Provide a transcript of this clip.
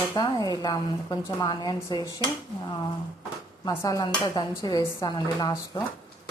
తర్వాత ఇలా కొంచెం ఆనియన్స్ వేసి మసాలా అంతా దంచి వేస్తానండి లాస్ట్లో.